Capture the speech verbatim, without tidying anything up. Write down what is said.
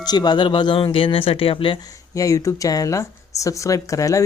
ची बाजारभाव जाणून घेण्यासाठी आपल्या या यूट्यूब चॅनलला सबस्क्राईब करायला.